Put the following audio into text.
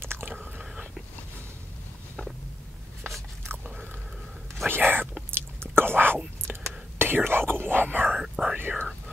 But yeah, go out to your local Walmart or your